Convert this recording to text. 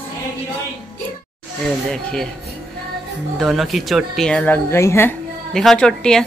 ये देखिए दोनों की चोटियां लग गई हैं। दिखाओ चोटियां।